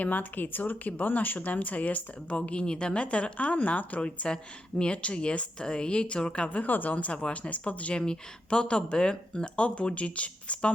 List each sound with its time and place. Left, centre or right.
0.0 s speech: left
1.4 s speech: left
2.5 s speech: left
3.3 s speech: left
4.8 s speech: left
6.5 s speech: left
6.9 s speech: left
7.9 s speech: left